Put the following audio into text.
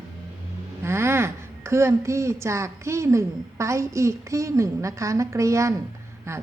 เคลื่อนที่จากที่หนึ่งไปอีกที่หนึ่งนะคะนักเรียน